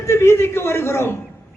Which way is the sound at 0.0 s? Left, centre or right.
Left.